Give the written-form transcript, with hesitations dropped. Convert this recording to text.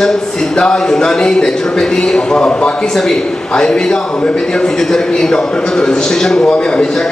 सिद्धा, यूनानी, नेचुरोपैथी, बाकी सभी आयुर्वेदा, होम्योपैथी और फिजियोथेरेपी, इन डॉक्टर का तो रजिस्ट्रेशन गोवा में हमेशा।